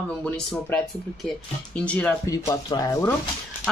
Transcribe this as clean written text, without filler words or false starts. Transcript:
È un buonissimo prezzo perché in giro è più di 4 euro.